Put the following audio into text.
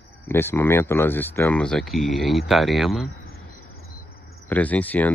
Nesse momento nós estamos aqui em Itarema, presenciando